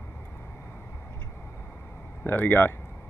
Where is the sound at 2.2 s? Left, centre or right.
Left.